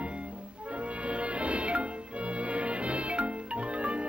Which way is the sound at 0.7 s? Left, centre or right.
Right.